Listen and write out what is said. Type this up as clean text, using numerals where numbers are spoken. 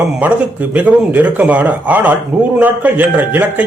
நம் மனதுக்கு மிகவும் நெருக்கமான, ஆனால் 100 நாட்கள் என்ற இலக்கை